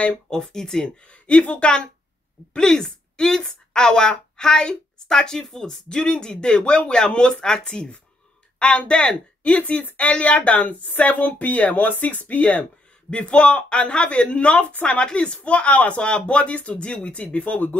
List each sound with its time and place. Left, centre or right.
0.3 s speech: centre
1.2 s a woman's voice: left
2.5 s a woman's voice: centre; by 16.0 s left
16.0 s a woman's voice: left